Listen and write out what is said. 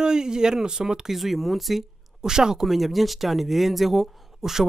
Ya rino somo twize uyu munsi, ushaka kumenya byinshi cyane birenzeho ushobora.